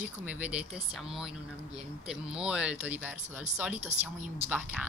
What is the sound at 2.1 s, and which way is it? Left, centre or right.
A woman's voice, centre.